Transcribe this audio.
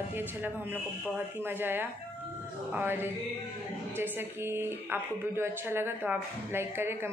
ही अच्छा लगा, हम लोग को बहुत ही मज़ा आया। और जैसा कि आपको वीडियो अच्छा लगा तो आप लाइक करें।